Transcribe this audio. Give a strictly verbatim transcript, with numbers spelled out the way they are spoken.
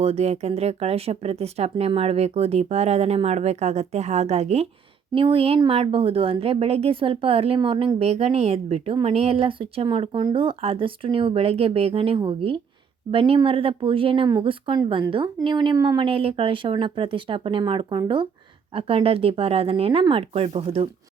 ಯಾಕಂದರೆ ಕಳಶ ಪ್ರತಿಷ್ಠಾಪನೆ ಮಾಡಬೇಕು, ದೀಪಾರಾಧನೆ ಮಾಡಬೇಕಾಗತ್ತೆ. ಹಾಗಾಗಿ ನೀವು ಏನು ಮಾಡಬಹುದು ಅಂದರೆ, ಬೆಳಗ್ಗೆ ಸ್ವಲ್ಪ ಅರ್ಲಿ ಮಾರ್ನಿಂಗ್ ಬೇಗನೆ ಎದ್ಬಿಟ್ಟು ಮನೆಯೆಲ್ಲ ಸ್ವಚ್ಛ ಮಾಡಿಕೊಂಡು ಆದಷ್ಟು ನೀವು ಬೆಳಗ್ಗೆ ಬೇಗನೆ ಹೋಗಿ ಬನ್ನಿ ಮರದ ಪೂಜೆನ ಮುಗಿಸ್ಕೊಂಡು ಬಂದು ನೀವು ನಿಮ್ಮ ಮನೆಯಲ್ಲಿ ಕಳಶವನ್ನು ಪ್ರತಿಷ್ಠಾಪನೆ ಮಾಡಿಕೊಂಡು ಅಖಂಡ ದೀಪಾರಾಧನೆಯನ್ನು ಮಾಡ್ಕೊಳ್ಬಹುದು.